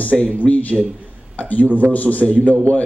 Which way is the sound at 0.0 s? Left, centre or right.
Left.